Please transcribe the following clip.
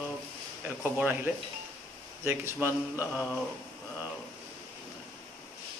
খবৰ আহিলে যে কিছুমান।